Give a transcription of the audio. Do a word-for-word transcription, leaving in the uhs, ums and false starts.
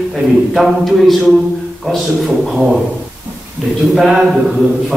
Tại vì trong Chúa Giêsu có sự phục hồi để chúng ta được hưởng.